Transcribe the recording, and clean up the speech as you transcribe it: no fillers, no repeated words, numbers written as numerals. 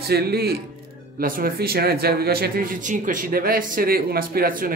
Se lì la superficie non è 0,125 ci deve essere un'aspirazione.